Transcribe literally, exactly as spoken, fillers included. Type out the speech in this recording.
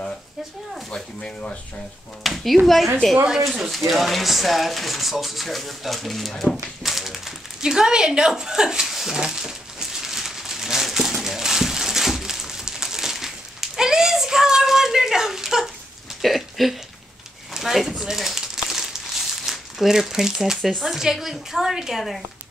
Yes, we are. Like you made me watch Transformers. You liked it. Transformers was good. No, he's sad because the solstice got ripped up in the end. I don't care. You got me a notebook. Yeah. I'm not at C S. It is Color Wonder Notebook. Mine's a glitter. Glitter princesses. Look, Jake, we can color together.